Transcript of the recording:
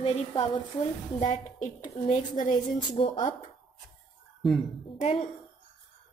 Very powerful that it makes the raisins go up. Then.